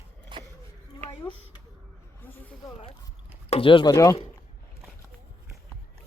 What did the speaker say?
Nie ma już? Może to dolać? Idziesz, Wadzio?